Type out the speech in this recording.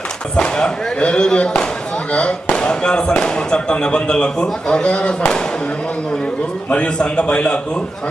సంఘ డైరీల యొక్క సంఘ సహకార సంఘముల చట్టం నిబంధనలకు సహకార సంఘ నిబంధనలకు మరియు సంఘ బైలాకు.